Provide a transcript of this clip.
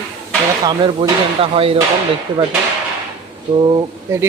এটা সামনের পজিশনটা হয় এরকম দেখতে পাচ্ছেন। তো এটি।